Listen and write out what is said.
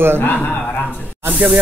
हाँ, आराम से।